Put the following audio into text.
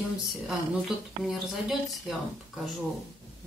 Ну тут мне разойдется, я вам покажу.